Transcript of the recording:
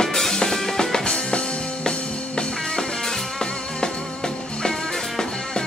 (no speech)